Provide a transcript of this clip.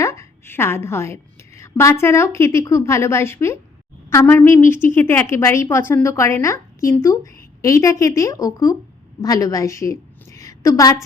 স্বাদ হয়। বাচ্চারাও খেতে খুব ভালোবাসবে। আমার মেয়ে মিষ্টি খেতে একেবারেই পছন্দ করে না, কিন্তু এইটা খেতে ও খুব ভালোবাসে। তো বাচ্চা।